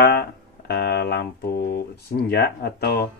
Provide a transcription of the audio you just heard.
Lampu senja atau